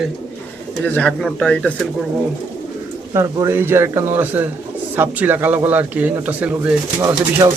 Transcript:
এই যে ঝাঁক নটটা, এটা সেল করব। তারপরে এই যে আরেকটা নর আছে সাপচিলা কালো কালো আর কি, এই নটটা সেল হবে। নর আছে বিশাল।